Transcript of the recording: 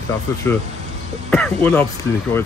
Klassische Urlaubsklinik. Oh, jetzt